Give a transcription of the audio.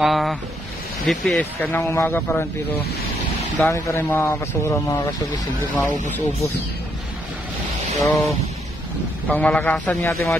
DPS kanang umaga pa rin, pero dami pa rin mga basura mga kasubis, hindi maubos-ubos. So pangmalakasan nga ating mga.